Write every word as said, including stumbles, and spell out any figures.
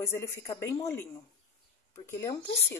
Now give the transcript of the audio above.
Depois ele fica bem molinho, porque ele é um tecido.